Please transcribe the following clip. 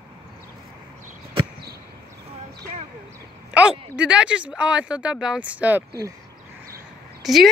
Oh, that was terrible. Oh, did that just... Oh, I thought that bounced up. Did you